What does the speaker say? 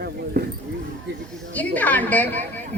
இந்த ஆண்டு.